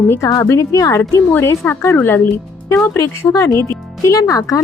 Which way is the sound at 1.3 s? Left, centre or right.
Left.